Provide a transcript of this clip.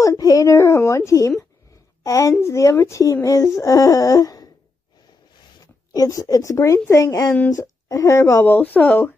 And Painter on one team, and the other team is, it's Green Thing and Hairbobble, so.